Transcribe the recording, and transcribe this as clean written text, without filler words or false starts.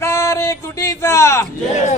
एकजुटीचा.